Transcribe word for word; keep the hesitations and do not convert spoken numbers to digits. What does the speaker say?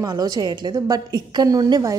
అలో చేయట్లేదు. బట్ ఇక్కడ నుండి.